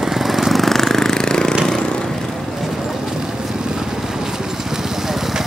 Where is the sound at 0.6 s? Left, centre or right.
Centre.